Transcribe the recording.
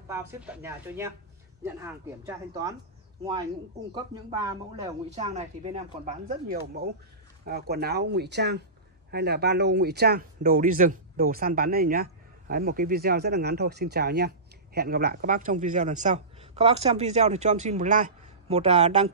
Bao ship tận nhà cho anh em, nhận hàng kiểm tra thanh toán. Ngoài cũng cung cấp những ba mẫu lều ngụy trang này thì bên em còn bán rất nhiều mẫu quần áo ngụy trang hay là ba lô ngụy trang, đồ đi rừng, đồ săn bắn này nhá. Đấy, một cái video rất là ngắn thôi. Xin chào anh em, hẹn gặp lại các bác trong video lần sau. Các bác xem video thì cho em xin một like, một đăng.